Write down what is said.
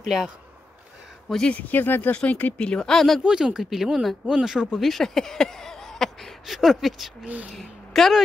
Вот здесь хер знает, за что они крепили. А, на гвозди он крепили. Вон на шурупу, видишь? Шуруп, видишь? Короче.